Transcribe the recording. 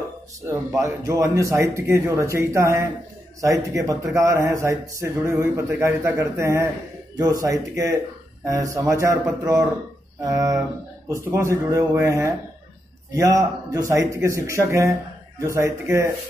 जो अन्य साहित्य के जो रचयिता हैं, साहित्य के पत्रकार हैं, साहित्य से जुड़ी हुई पत्रकारिता करते हैं, जो साहित्य के समाचार पत्र और पुस्तकों से जुड़े हुए हैं, या जो साहित्य के शिक्षक हैं, जो साहित्य के।